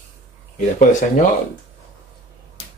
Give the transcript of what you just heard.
Y después, Señor.